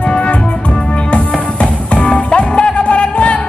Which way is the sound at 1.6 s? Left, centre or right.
Centre.